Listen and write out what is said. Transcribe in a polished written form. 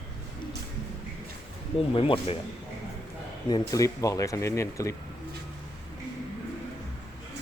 หุ้มไว้หมดเลยอะ เนียนกริบบอกเลยคันนี้เนียนกริบ